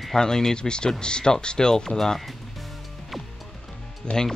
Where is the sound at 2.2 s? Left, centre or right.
Centre.